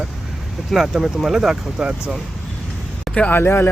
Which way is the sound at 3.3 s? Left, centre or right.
Left.